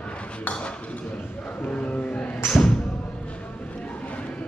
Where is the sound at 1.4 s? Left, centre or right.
Left.